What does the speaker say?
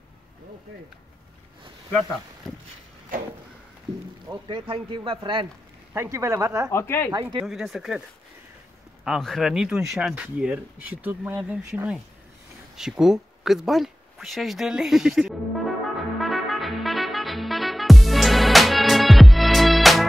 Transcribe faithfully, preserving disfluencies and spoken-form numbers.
Ok. Gata. Ok, thank you my friend. Thank you very much. Huh? Ok. Thank you. Nu vine să cred. Am hrănit un șantier și tot mai avem și noi. Și cu câți bani? Cu șaizeci de lei.